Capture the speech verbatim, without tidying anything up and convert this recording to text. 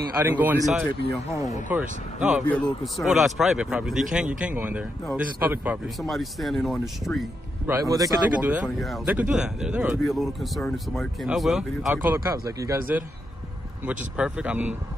I didn't go inside. Videotaping your home. Of course. No, You would be a little concerned. Well, that's private property. You can't. You can't go in there. No, this is public property. If somebody's standing on the street, right? Well, they could. They could do that. House, they could do that. They're, they're would you be a little concerned if somebody came? I will. I'll call the cops like you guys did, which is perfect. I'm.